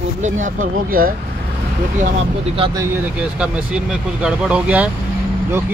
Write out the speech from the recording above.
Problem यहाँ पर हो गया है, जो कि हम आपको दिखाते हैं। ये देखिए, इसका मशीन में कुछ गड़बड़ हो गया है, जो कि।